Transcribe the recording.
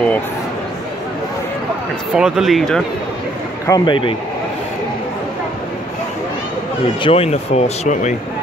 Let's follow the leader. Come, baby. We'll join the force, won't we?